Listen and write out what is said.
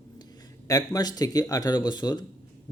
1 মাস থেকে 18 বছর।